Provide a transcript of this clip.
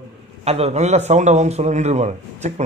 அதை நல்லா சவுண்டாக ஓம் சொல்ல நின்று பாருங்க, செக் பண்ணுங்க.